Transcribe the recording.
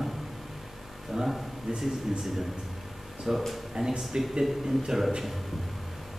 تمام؟ This is incident. So unexpected interruption.